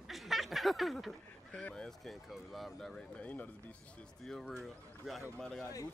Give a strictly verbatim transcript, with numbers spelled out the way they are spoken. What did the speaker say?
Man, it's King Kobe live and direct, man. You know this beast shit still real. We out here with my guy Gucci.